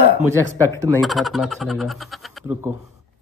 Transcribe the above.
मुझे एक्सपेक्ट नहीं था इतना अच्छा लगेगा। रुको।